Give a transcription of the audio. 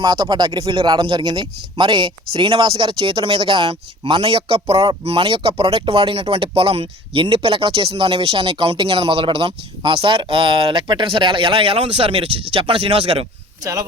మాతో పాటు అగ్రిఫీల్డ్ రావడం జరిగింది. మరి శ్రీనివాస్ గారి చేతుల మీదుగా మన యొక్క ప్రోడక్ట్ వాడినటువంటి పొలం ఎన్ని పిలకలు చేసిందో అనే విషయాన్ని కౌంటింగ్ అనేది మొదలు పెడదాం. సార్, లెక్క పెట్టండి సార్. ఎలా ఎలా ఎలా ఉంది సార్? మీరు చెప్పండి శ్రీనివాస్ గారు. చాలా.